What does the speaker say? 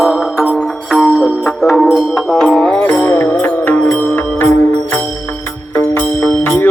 Sant Muktabai.